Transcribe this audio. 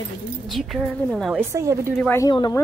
You girl, leave me alone. It say heavy duty right here on the rim.